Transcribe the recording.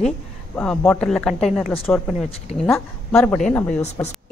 பாட்டிலில் கண்டெய்னரில் ஸ்டோர் பண்ணி வச்சுக்கிட்டிங்கன்னா மறுபடியும் நம்ம யூஸ் பண்ண.